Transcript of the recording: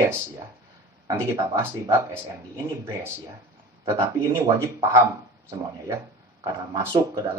Base ya. Nanti kita bahas di bab SND. Ini base ya. Tetapi ini wajib paham semuanya ya, karena masuk ke dalam.